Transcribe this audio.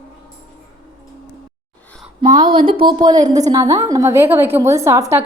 மாவு வந்து பூ போல் இருந்துச்சுன்னா தான் நம்ம வேக வைக்கும்போது சாஃப்டாக.